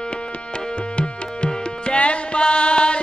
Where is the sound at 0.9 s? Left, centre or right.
Left.